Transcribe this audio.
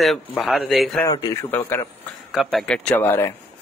बाहर देख रहा है और टिश्यू पेपर का पैकेट चबा रहा है।